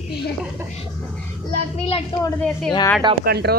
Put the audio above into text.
लकड़ी ला तोड़ देते। ये art of control.